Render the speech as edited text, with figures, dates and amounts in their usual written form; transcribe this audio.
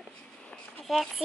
I can't see.